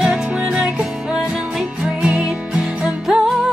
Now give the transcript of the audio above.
That's when I could finally breathe. And